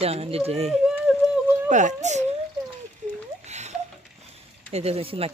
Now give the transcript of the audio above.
Done today, but it doesn't seem like